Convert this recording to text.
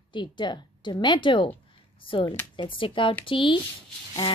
T, T, tomato. So let's take out T.